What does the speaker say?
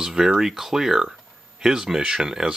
Very clear. His mission as